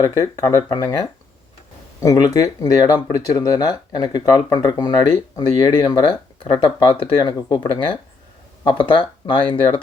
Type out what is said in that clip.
Contact பண்ணுங்கள். உங்களுக்கு இந்த இடம் பிடிச்சிருந்ததுன்னா எனக்கு கால் பண்ணுறதுக்கு முன்னாடி அந்த ஏடி நம்பரை கரெக்டாக பார்த்துட்டு எனக்கு கூப்பிடுங்க. அப்போ தான் நான் இந்த இடத்த.